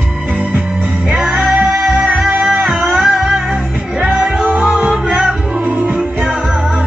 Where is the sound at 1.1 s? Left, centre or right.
Centre.